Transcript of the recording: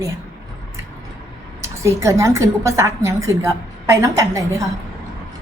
สิเกิดหยังขึ้นอุปสรรคหยังขึ้นก็ไปนำกันได้เลยค่ะ